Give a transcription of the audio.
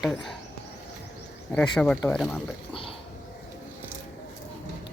രക്ഷപ്പെട്ട് വരുന്നുണ്ട്.